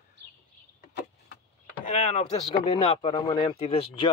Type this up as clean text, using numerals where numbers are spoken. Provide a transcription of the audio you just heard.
And I don't know if this is going to be enough, but I'm going to empty this jug.